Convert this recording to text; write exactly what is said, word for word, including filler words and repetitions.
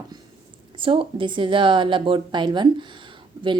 So this is all about pile one. Will.